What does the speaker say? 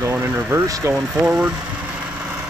Going in reverse, going forward.